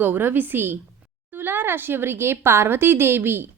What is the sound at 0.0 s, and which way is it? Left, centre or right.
A woman's voice, right.